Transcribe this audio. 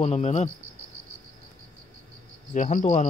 놓으면은 이제 한동안은.